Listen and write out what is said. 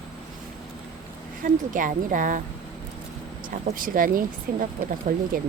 한두 개 아니라 작업 시간이 생각보다 걸리겠네.